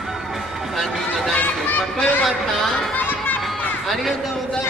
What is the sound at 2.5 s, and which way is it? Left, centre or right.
Speech, centre.